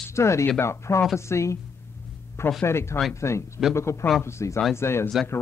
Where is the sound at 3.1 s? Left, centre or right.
Left.